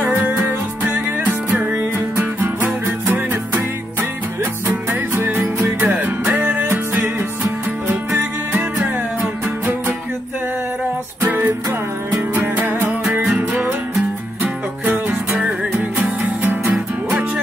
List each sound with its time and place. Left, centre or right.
0.1 s music: right
2.0 s music: right
4.6 s music: right
8.5 s music: right
11.2 s music: right
12.5 s music: right
14.4 s music: right
16.7 s music: centre